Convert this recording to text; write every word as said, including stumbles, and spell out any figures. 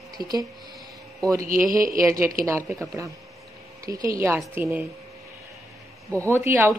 ठीक है। और ये है एयर जेट किनार पे कपड़ा, ठीक है। ये आस्तीन है, बहुत ही आउट।